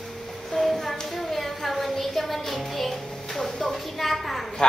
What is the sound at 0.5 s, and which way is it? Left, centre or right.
Music, centre.